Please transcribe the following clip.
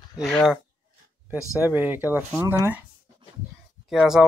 Você já percebe aí aquela funda, né? Que as